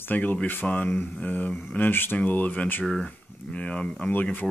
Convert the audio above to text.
I think it'll be fun, an interesting little adventure. You know, I'm looking forward.